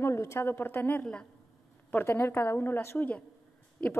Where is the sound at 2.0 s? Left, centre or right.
Left.